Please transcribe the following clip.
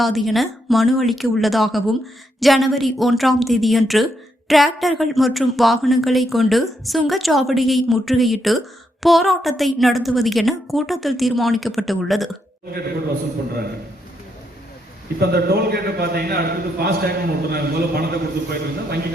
என மனு அளிக்க உள்ளதாகவும், ஜனவரி 1ஆம் தேதியன்று டிராக்டர்கள் மற்றும் வாகனங்களை கொண்டு சுங்கச்சாவடியை முற்றுகையிட்டு போராட்டத்தை நடத்துவது என கூட்டத்தில் தீர்மானிக்கப்பட்டுள்ளது. டோல்கேட்டை போட்டு வசூல் பண்ணுறாங்க. இப்போ அந்த டோல்கேட்டை பார்த்தீங்கன்னா அடுத்தது ஃபாஸ்டேக்னு விட்டுறாங்க. முதல்ல பணத்தை கொடுத்து போயிட்டு இருந்தால் வங்கி.